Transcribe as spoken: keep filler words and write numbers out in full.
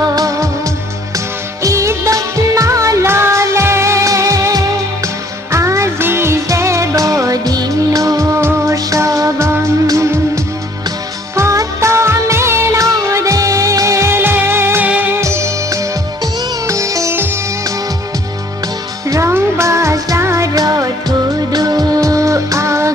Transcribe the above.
Idot nalale aji jebo dino sobon potome no dele rong bazarot hudu.